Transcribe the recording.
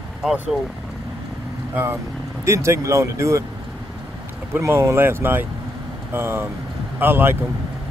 Also, didn't take me long to do it. I put them on last night. I like them.